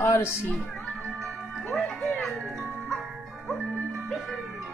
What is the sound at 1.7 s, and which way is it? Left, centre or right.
Music, centre.